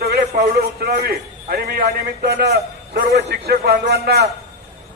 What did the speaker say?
सगळे पावलं उचलावी आणि मी या निमित्तानं सर्व शिक्षक बांधवांना.